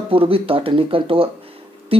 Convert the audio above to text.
पूर्वी तट निकटवर्ती।